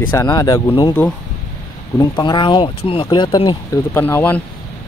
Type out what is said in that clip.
Di sana ada gunung tuh, Gunung Pangrango, cuma nggak kelihatan nih, ketutupan awan.